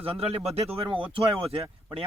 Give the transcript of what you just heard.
Generally બધે તુવેરમાં ઓછો આવ્યો છે, પણ.